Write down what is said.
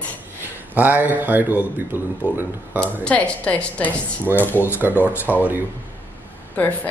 Hi, hi to all the people in Poland. Hi. Cześć, cześć, cześć. Moja Polska dots, how are you? Perfect.